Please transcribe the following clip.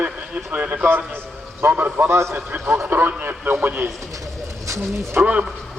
Клінічної лікарні номер 12 від двосторонньої пневмонії. Другим.